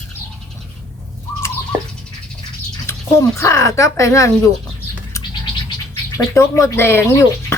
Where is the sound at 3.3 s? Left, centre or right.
Left.